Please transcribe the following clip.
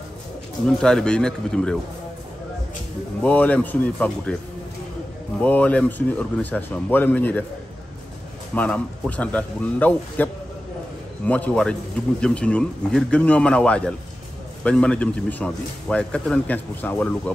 Ñun taalibe yi nekk bitim réew, mbooleem suñuy pàgguteef, mbooleem suñuy organisation, mbooleem li ñuy def, maanaam pourcentage bu ndaw képp moo ci war a jëm ci ñun ngir gën ñoo mën a waajal bañ mën a jëm ci mission bi, waaye 95% wala lu ko.